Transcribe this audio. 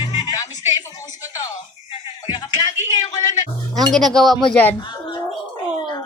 Promise ko ipopost ko to. Gagi, ngayon ko lang. Anong ginagawa mo dyan?